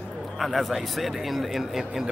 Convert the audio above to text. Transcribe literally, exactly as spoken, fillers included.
And as I said in, in, in, in the